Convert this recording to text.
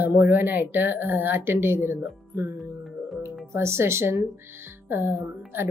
മുഴുവനായിട്ട് അറ്റൻഡ് ചെയ്തിരുന്നു. First session.